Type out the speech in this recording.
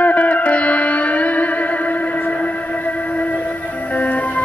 (no speech)